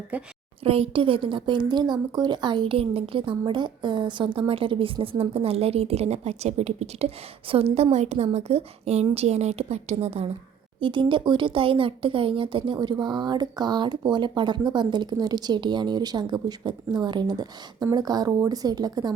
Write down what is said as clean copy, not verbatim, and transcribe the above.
Rate വരുന്നുണ്ട്. അപ്പോൾ എന്തിനും നമുക്കൊരു ഐഡിയ ഉണ്ടെങ്കിൽ നമ്മുടെ സ്വന്തമായിട്ടുള്ളൊരു ബിസിനസ് നമുക്ക് നല്ല രീതിയിൽ തന്നെ പച്ച പിടിപ്പിച്ചിട്ട് സ്വന്തമായിട്ട് നമുക്ക് ഏൺ ചെയ്യാനായിട്ട് പറ്റുന്നതാണ്. ഇതിന്റെ ഒരു തൈ നട്ട് കഴിഞ്ഞാൽ തന്നെ ഒരുപാട് കാട് പോലെ പടർന്ന് പന്തലിക്കുന്ന ഒരു ചെടിയാണ് ഈ ഒരു ശംഖുപുഷ്പം എന്ന് പറയുന്നത്. നമ്മൾ റോഡ് സൈഡിലൊക്കെ.